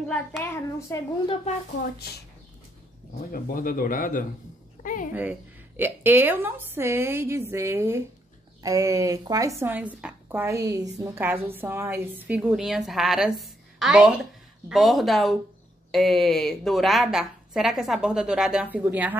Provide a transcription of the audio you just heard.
Inglaterra no segundo pacote. Olha, a borda dourada. É. Eu não sei dizer quais, no caso, são as figurinhas raras. Borda dourada. Será que essa borda dourada é uma figurinha rara?